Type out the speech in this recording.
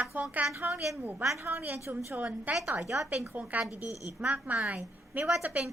โครงการห้องเรียนหมู่บ้านห้องเรียนชุมชน ได้ต่อยอดเป็นโครงการดีๆ อีกมากมาย ไม่ว่าจะเป็น